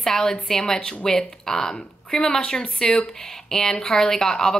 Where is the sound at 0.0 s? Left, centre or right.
Centre.